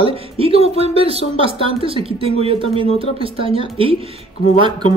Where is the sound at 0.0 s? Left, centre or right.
Centre.